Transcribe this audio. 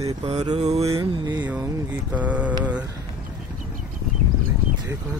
পারো এমনি অঙ্গীকার, মিথ্যে।